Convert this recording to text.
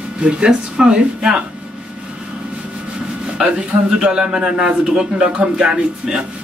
Durch das Zeug? Ja. Also ich kann so doll an meiner Nase drücken, da kommt gar nichts mehr.